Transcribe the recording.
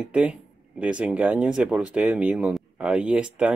Desengáñense por ustedes mismos. Ahí están.